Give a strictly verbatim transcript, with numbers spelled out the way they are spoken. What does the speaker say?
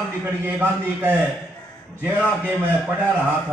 लिकड़ गए गांधी के जेड़ा के मैं पड़ा रहा था।